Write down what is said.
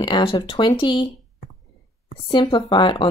Out of 20, simplify it on